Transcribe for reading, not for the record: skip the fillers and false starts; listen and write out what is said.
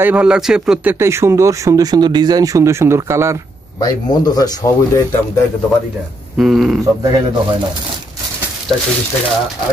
ভালো লাগছে, প্রত্যেকটাই সুন্দর সুন্দর সুন্দর ডিজাইন, সুন্দর সুন্দর কালার। ভাই মন তো স্যার সবই দিতাম, দিতে তো পারি না, সব দেখাইলে তো হয় না। 420 টাকা।